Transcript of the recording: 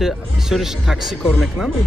Бисёриш такси кор мекунанд.